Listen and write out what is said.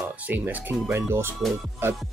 Same as King Brandor's